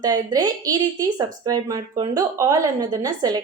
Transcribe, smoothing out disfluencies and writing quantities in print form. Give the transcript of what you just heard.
ಇದ್ರೆ ಈ ರೀತಿ ಸಬ್ಸ್ಕ್ರೈಬ್ ಮಾಡಿಕೊಂಡು ಆಲ್ ಅನ್ನೋದನ್ನು ಸೆಲೆಕ್ಟ್.